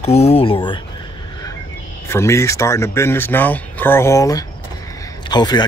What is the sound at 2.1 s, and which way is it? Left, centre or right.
A man's voice, centre.